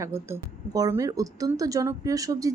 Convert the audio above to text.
স্বাগত। গরমের অত্যন্ত জনপ্রিয় সবজি।